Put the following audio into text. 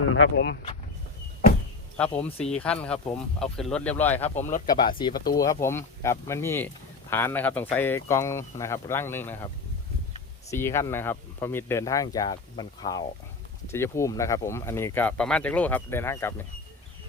ครับผม ครับผมสี่ขั้นครับผมเอาขึ้นรถเรียบร้อยครับผมรถกระบะสี่ประตูครับผมครับมันมีผานนะครับต้องใส่กล้องนะครับร่างหนึ่งนะครับ สี่ขั้นนะครับพอมีเดินทางจากบันข่าว ชัยภูมินะครับ ผมอันนี้ก็ประมาณจากโลครับเดินทางกลับนี่